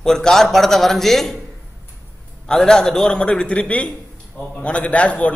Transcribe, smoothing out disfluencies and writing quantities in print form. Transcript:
ஒரு கார் படத்தை வரைஞ்சி அதில் அந்த டோரை மட்டும் இப்படி திருப்பி உனக்கு டேஷ்போர்டில்.